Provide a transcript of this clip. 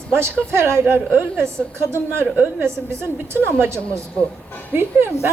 Başka Feraylar ölmesin, kadınlar ölmesin. Bizim bütün amacımız bu. Bilmiyorum ben.